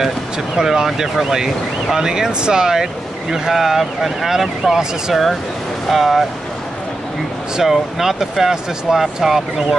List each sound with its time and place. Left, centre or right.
0.6 s speech: centre
7.6 s speech: centre